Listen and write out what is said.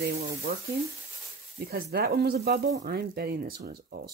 They were working. Because that one was a bubble, I'm betting this one is also.